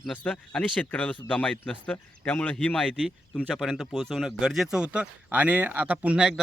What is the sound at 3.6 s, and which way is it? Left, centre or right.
Speech, centre.